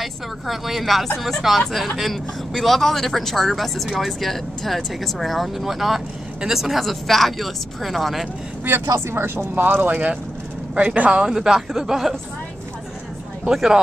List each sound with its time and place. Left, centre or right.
0.0 s a man's voice: centre
6.8 s a man's voice: centre
9.1 s speech: right
10.7 s speech: right; by 12.2 s centre
13.5 s speech: centre